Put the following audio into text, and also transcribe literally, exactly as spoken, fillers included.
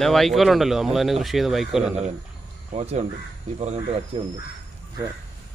പിന്നെ വൈക്കോലുണ്ടല്ലോ, നമ്മൾ തന്നെ കൃഷി ചെയ്ത വൈക്കോലുണ്ടല്ലോ. പോച്ചയുണ്ട്, ഈ പറഞ്ഞിട്ട് കച്ചയുണ്ട്. പക്ഷേ.